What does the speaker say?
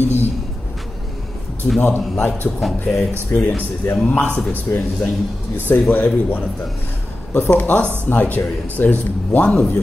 Do not like to compare experiences. They are massive experiences, and you savor every one of them. But for us Nigerians, there's one of your